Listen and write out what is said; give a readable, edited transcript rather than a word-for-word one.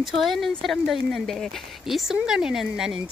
좋아하는 사람도 있는데 이 순간에는 나는.